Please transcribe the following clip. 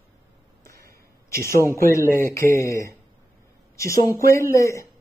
Ci son quelle che... Ci son quelle.